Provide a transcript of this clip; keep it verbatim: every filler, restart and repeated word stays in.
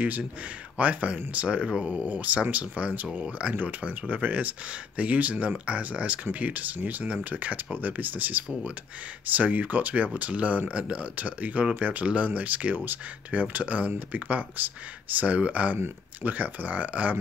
Using iPhones or, or Samsung phones or Android phones, whatever it is. They're using them as, as computers and using them to catapult their businesses forward. So you've got to be able to learn, and uh, to, you've got to be able to learn those skills to be able to earn the big bucks. So um, look out for that. Um,